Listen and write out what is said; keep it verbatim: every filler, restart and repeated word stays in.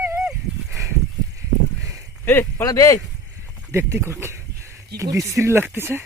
এ পালাবে। দেখতে কর- কি বিশ্রী লাগতেছে।